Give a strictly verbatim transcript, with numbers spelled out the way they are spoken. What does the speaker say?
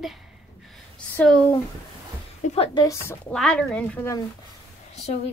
So we put this ladder in for them so we